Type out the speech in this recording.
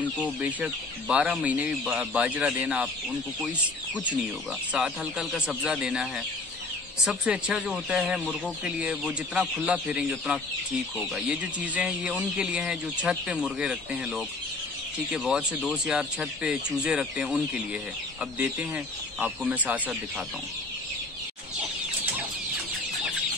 उनको बेशक 12 महीने भी बाजरा देना आप, उनको कोई कुछ नहीं होगा। साथ हल्का हल्का सब्ज़ा देना है। सबसे अच्छा जो होता है मुर्गों के लिए, वो जितना खुला फिरेंगे उतना ठीक होगा। ये जो चीज़ें हैं ये उनके लिए हैं जो छत पे मुर्गे रखते हैं लोग, ठीक है। बहुत से दोस्त यार छत पे चूज़े रखते हैं, उनके लिए है। अब देते हैं आपको, मैं साथ साथ दिखाता हूँ।